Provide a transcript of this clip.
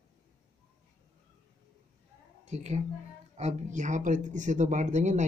ठीक है, अब यहाँ पर इसे तो बांट देंगे।